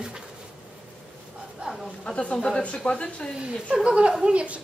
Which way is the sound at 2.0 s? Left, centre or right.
Left.